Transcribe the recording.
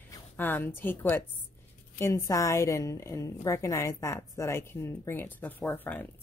Take what's inside and recognize that so that I can bring it to the forefront.